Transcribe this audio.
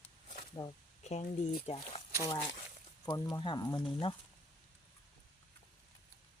ดอกแข็งดีจ้ะ เพราะว่าฝนบ่ห่ำมื้อนี้เนาะ